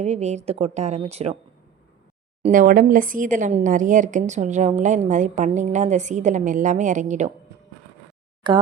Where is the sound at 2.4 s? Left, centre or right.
Right.